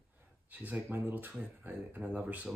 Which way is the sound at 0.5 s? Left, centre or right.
Right.